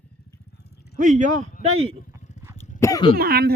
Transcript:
เฮ้ยยอ ได้ คือหมานแท